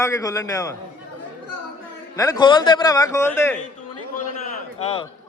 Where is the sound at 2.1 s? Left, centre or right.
Centre.